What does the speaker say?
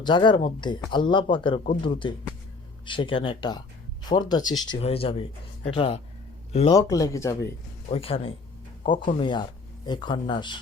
জায়গার মধ্যে আল্লাহ পাকের কুদরতে সেখানে একটা পর্দা সৃষ্টি হয়ে যাবে, একটা লক লেগে যাবে, ওইখানে কখনোই আর এই খন্নাস।